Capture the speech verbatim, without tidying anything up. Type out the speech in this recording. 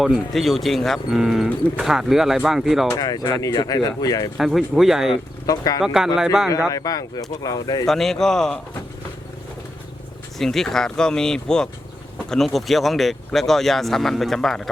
น ที่อยู่จริงครับ อืมขาดเหลืออะไรบ้างที่เรา ใช่ใช่นี่อยากให้ท่านผู้ใหญ่ ให้ผู้ผู้ใหญ่ ต้องการ ต้องการอะไรบ้างครับ อะไรบ้างเผื่อพวกเราได้ ตอนนี้ก็สิ่งที่ขาดก็มีพวกขนมขบเคี้ยวของเด็ก และก็ยาสามัญประจำบ้านครับ